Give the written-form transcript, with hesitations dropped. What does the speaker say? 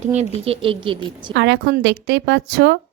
এর দিকে এগিয়ে দিচ্ছি। আর এখন দেখতেই পাচ্ছ।